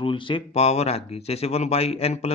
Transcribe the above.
Rule से power आगे, जैसे 1 बाई एन plus.